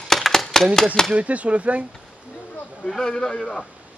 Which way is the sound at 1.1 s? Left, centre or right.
Right.